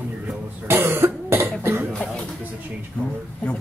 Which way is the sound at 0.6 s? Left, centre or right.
Right.